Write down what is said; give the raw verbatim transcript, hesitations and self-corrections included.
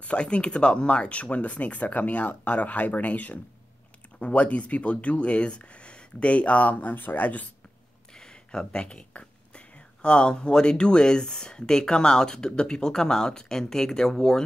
So I think it's about March when the snakes are coming out, out of hibernation. What these people do is they, um, I'm sorry, I just have a backache. Uh, what they do is they come out, the, the people come out and take their worn